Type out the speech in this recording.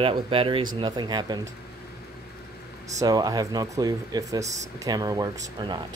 Out with batteries and nothing happened. So I have no clue if this camera works or not.